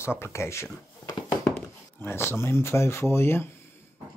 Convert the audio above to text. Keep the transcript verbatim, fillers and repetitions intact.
Application. There's some info for you.